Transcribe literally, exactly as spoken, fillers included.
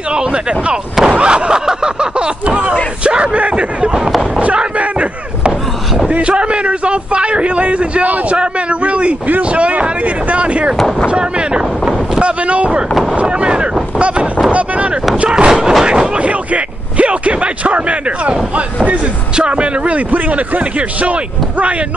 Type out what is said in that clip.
Oh, that, that, oh. Charmander! Charmander! Charmander is on fire here, ladies and gentlemen. Oh, Charmander really showing you how to get it done here. Charmander, up and over. Charmander, up and up and under. Charmander with a nice little heel kick. Heel kick by Charmander. Oh, uh, this is Charmander really putting on the clinic here, showing Ryan.